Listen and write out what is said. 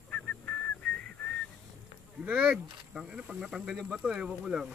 Gilig! Tangina, pag natanggal yung bato, ewan ko lang.